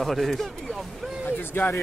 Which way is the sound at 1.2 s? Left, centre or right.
Left.